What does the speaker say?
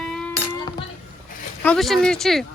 অবশ্যই মির্চি।